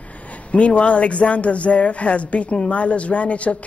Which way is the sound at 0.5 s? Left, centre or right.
Left.